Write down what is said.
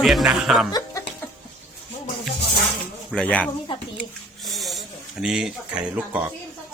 วียดนาม ระยะ มีทับปี อันนี้ไข่ลูกกอก